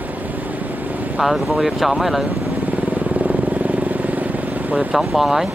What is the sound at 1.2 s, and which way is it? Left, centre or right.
Speech, centre.